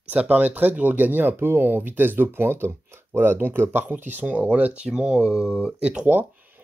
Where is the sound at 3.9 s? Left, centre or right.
Right.